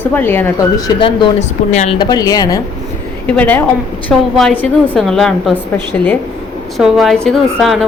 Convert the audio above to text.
പള്ളിയാണ് കേട്ടോ. വിശുദ്ധ അന്തോണിസ് പുണ്യാളന്റെ പള്ളിയാണ്. ഇവിടെ ചൊവ്വാഴ്ച ദിവസങ്ങളിലാണ് കേട്ടോ സ്പെഷ്യല്. ചൊവ്വാഴ്ച ദിവസമാണ്.